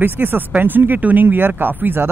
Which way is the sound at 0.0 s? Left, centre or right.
Right.